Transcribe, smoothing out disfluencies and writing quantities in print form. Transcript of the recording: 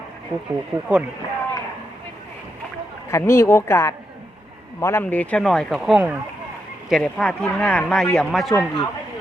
คู่ผู้คู่คน คันมีโอกาส หมอลำเดชะน้อยก็คงจะได้พาทีมงานมาเยี่ยมมาชมอีก